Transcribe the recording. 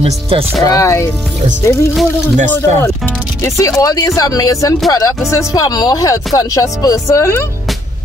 Miss Testa. Right. Baby, hold on, hold on. You see all these amazing products. This is for a more health conscious person.